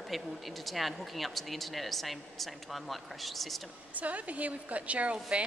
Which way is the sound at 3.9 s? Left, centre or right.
Right.